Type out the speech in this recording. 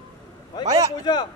भाई। पूजा।